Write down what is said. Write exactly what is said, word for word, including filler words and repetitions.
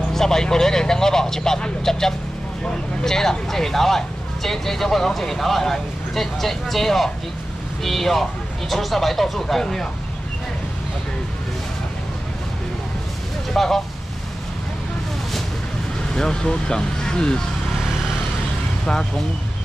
三百过来两好无？一百，接接，这啦，这现头的，这这这我讲这现头的来，这这这吼，伊伊吼，伊出三百倒厝开，一百块。不要说港式沙公。